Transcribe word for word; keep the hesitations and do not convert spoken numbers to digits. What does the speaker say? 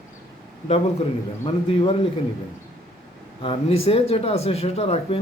Double করে নেবেন, মানে দুইবার লিখে নেবেন। আর নিচে যেটা আছে সেটা রাখবেন।